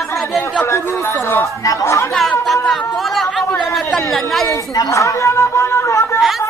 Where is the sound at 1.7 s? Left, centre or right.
Left.